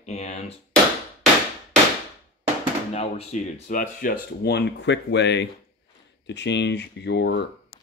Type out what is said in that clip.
And now we're seated. So that's just one quick way to change your